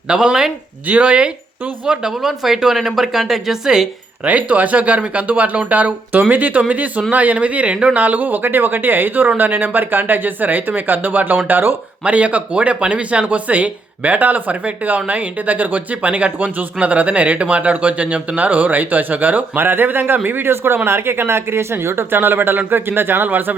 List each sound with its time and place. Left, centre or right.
0.1 s speech: centre
0.9 s speech: right
1.9 s speech: centre
4.2 s speech: right
12.0 s speech: right